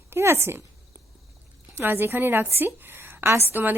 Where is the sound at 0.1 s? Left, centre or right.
Right.